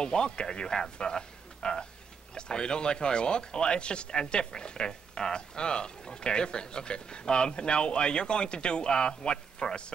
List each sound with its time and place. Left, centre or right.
0.0 s speech: left
0.7 s speech: centre
0.9 s a sound: left
2.3 s speech: left